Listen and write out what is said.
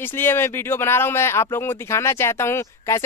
इसलिए मैं वीडियो बना रहा हूँ, मैं आप लोगों को दिखाना चाहता हूँ कैसे।